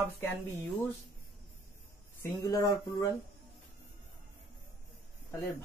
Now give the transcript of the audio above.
Can be used singular or plural. তাহলে।